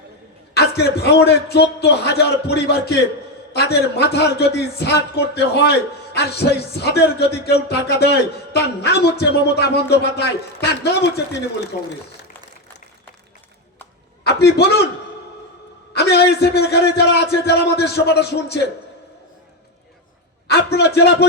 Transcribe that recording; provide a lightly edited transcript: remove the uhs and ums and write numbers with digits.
আজকের ভাঙড়ে 14,000 পরিবারকে তাদের মাথার যদি ছাদ করতে হয়, আর সেই ছাদের যদি কেউ টাকা দেয়, তার নাম হচ্ছে মমতা বন্দ্যোপাধ্যায়, তার নাম হচ্ছে তৃণমূল কংগ্রেস। আপনি বলুন, আমি আইএসএফ এখানে যারা আছে, যারা আমাদের সভাটা শুনছেন, আপনারা জেলা।